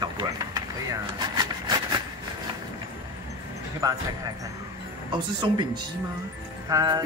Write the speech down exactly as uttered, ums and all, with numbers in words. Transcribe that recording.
倒过来吗？可以啊，你可以把它拆开来看。哦，是松饼机吗？它。